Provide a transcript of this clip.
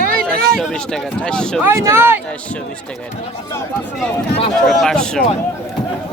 420 টাকা, 420 টাকা, 420 টাকা, 500।